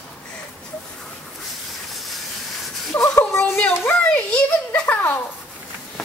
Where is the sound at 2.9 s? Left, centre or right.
Left.